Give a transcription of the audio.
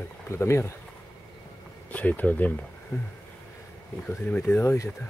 Plata mierda. Sí, todo el tiempo. Y José le mete dos y ya está.